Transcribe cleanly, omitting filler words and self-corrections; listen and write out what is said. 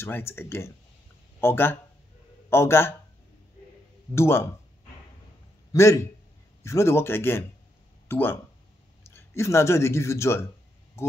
Right again. Oga, Oga, do am. Mary, if you no dey work again, do am. If na joy dey give you joy, go.